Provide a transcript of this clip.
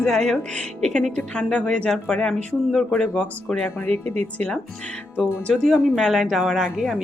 যাই হোক, এখানে একটু ঠান্ডা হয়ে যাওয়ার পরে আমি সুন্দর করে বক্স করে এখন রেখে দিচ্ছিলাম। তো যদিও আমি মেলায় যাওয়ার আগে আমি